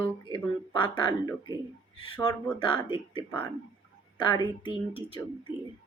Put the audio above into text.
এবং পাতাল লোকে সর্বদা দেখতে পান তার এই তিনটি চোখ দিয়ে।